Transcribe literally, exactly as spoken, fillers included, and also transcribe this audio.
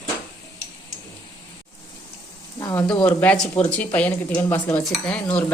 நான் வந்து ஒரு பேட்ச் பொரித்து பையனுக்கு டிஃபன் பாக்ஸில் வச்சுட்டேன். இன்னொரு.